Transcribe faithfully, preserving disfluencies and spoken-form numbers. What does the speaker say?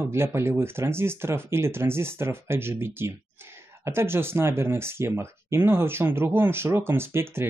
Для полевых транзисторов или транзисторов I G B T, а также в снабберных схемах и много в чем другом в широком спектре.